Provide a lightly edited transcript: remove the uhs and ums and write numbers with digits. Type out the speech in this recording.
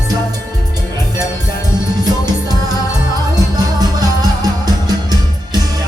เมื่อแจ่มจันทร์ส่งสายตามา